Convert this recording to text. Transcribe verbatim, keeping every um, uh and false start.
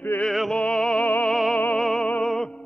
Пила.